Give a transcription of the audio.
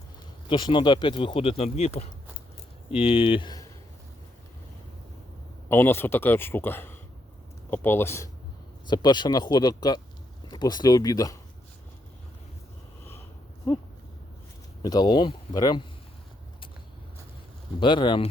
То, що надо опять виходити на Дніпр. А у нас вот така от штука попалась. Це перша находка після обіду. Ну, металолом берем. Берем.